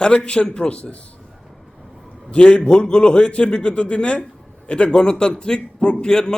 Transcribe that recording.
Correction process, যে ভুলগুলো হয়েছে বিগত দিনে, এটা গণতান্ত্রিক প্রক্রিয়ার।